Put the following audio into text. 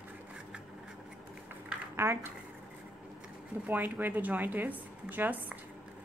At the point where the joint is, just